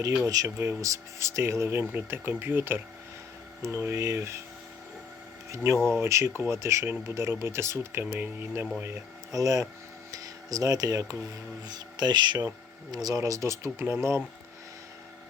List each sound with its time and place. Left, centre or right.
0.4 s speech: right
5.5 s speech: right
9.3 s speech: right
11.7 s speech: right
12.9 s speech: right